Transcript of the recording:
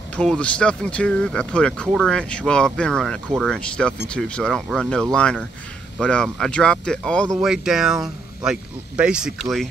Pull the stuffing tube. I put a 1/4 inch, well, I've been running a 1/4 inch stuffing tube, so I don't run no liner. But I dropped it all the way down, like basically.